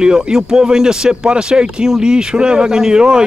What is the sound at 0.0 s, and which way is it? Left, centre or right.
Speech, centre.